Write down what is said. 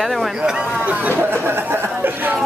Other one.